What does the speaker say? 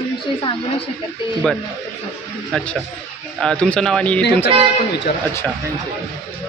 विषय सांगू नाही शकत ते. बरं. अच्छा, तुमचं नाव आणि तुमचं पण विचारा. अच्छा.